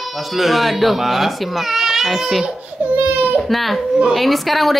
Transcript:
Waduh, ini si Mak Ivy. Nah, ini sekarang udah.